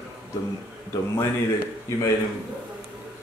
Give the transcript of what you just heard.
The money that you made in.